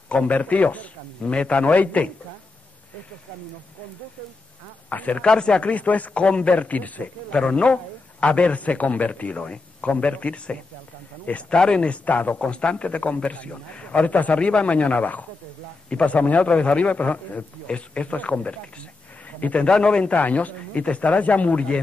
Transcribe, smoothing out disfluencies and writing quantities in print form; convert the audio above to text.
Convertíos, metanoeite. Acercarse a Cristo es convertirse, pero no haberse convertido, ¿eh? Convertirse. Estar en estado constante de conversión. Ahora estás arriba, mañana abajo. Y pasa mañana otra vez arriba, esto es convertirse. Y tendrás 90 años y te estarás ya muriendo.